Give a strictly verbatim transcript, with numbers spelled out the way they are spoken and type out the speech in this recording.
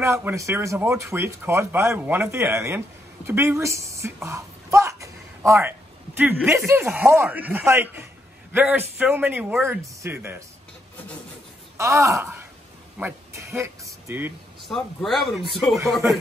Out when a series of old tweets caused by one of the aliens to be received. Oh, fuck! Alright, dude, this is hard. Like, there are so many words to this. Ah, my tits, dude. Stop grabbing them so hard.